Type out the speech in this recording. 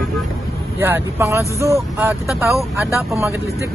Ya, di Pangkalan Susu kita tahu ada pembangkit listrik.